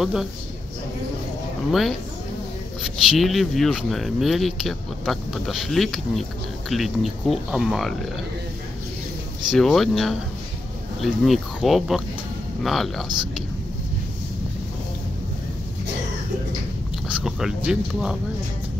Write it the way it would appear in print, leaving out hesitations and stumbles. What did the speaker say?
Года мы в Чили, в Южной Америке, вот так подошли к леднику Амалия. Сегодня ледник Хобарт на Аляске. А сколько льдин плавает?